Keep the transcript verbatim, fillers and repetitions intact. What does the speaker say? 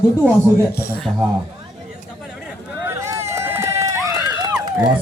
ದುಡ್ಡು ವಾಸುಗೆ. ಇರ್ತಕ್ಕಂತಹ.